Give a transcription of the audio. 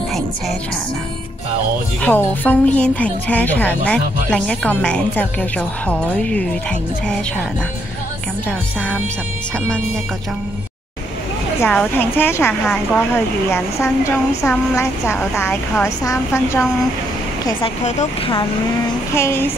停車場啦。豪豐軒停車場呢，另一個名就叫做海裕停車場啦。咁就37蚊一個鐘。由停車場行過去余仁生中心呢，就大概3分鐘。其實佢都近 K。